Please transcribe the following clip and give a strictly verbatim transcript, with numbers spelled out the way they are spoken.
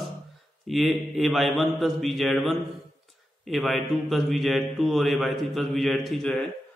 ये A Y one plus B Z one, A Y two plus B Z two और A Y three plus B Z three जो है।